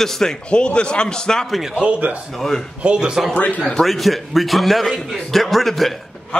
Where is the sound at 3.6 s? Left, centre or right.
Centre.